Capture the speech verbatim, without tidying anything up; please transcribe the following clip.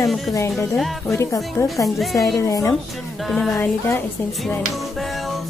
നമുക്ക് വേണ്ടത് ഒരു കപ്പ് പഞ്ചസാര വേണം, പിന്നെ വാനില എസൻസ് വേണം.